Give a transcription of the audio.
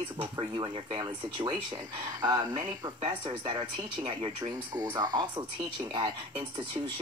For you and your family situation. Many professors that are teaching at your dream schools are also teaching at institutions.